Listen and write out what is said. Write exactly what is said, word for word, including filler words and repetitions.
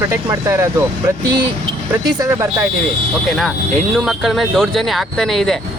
Protect ಮಾಡ್ತಾ ಇರೋದು. ಪ್ರತಿ ಪ್ರತಿ ಸಲ ಬರ್ತಾ ಇದ್ದೀವಿ, ಓಕೆನಾ? ಹೆಣ್ಣು ಮಕ್ಕಳ ಮೇಲೆ ದೌರ್ಜನ್ಯ ಆಗ್ತಾನೆ ಇದೆ.